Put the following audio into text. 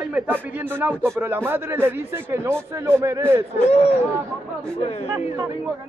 Y me está pidiendo un auto, pero la madre le dice que no se lo merece. Ah, papá, vine decidido, vengo a ganar.